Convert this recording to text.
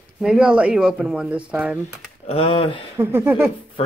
Maybe I'll let you open one this time.